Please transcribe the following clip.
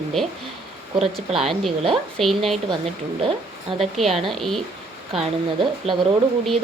കുറച്ച് പ്ലാന്റുകൾ സെയിലിനായിട്ട് വന്നിട്ടുണ്ട്. അതൊക്കെയാണ് ഈ കാണുന്നത്. ഫ്ലവറോട് കൂടിയത്.